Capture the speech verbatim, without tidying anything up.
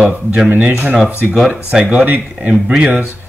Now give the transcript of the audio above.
Of germination of zygotic embryos.